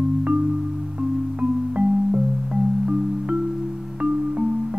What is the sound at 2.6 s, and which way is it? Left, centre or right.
Music, centre.